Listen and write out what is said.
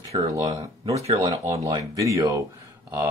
North Carolina Online Video.